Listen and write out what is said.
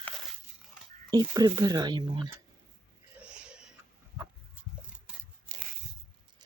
І прибираємо.